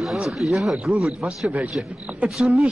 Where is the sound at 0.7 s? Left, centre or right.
Centre.